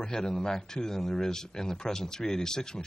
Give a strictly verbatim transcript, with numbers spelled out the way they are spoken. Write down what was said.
Overhead in the Mac two than there is in the present three eighty-six machine.